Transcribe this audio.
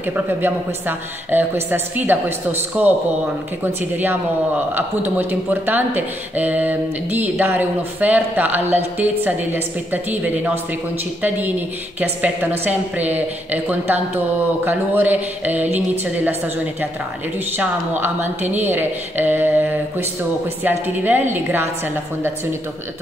Perché proprio abbiamo questa sfida, questo scopo che consideriamo appunto molto importante, di dare un'offerta all'altezza delle aspettative dei nostri concittadini che aspettano sempre con tanto calore l'inizio della stagione teatrale. Riusciamo a mantenere questi alti livelli grazie alla Fondazione